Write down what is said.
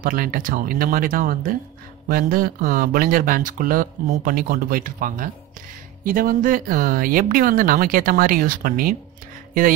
Upper line touch ஆகும். இந்த மாதிரி தான் வந்து பொலிஞ்சர் பேண்ட்ஸ்குள்ளே மூவ் பண்ணி கொண்டு போயிட்டுருப்பாங்க. இதை வந்து எப்படி வந்து நமக்கு ஏற்ற மாதிரி யூஸ் பண்ணி இதை.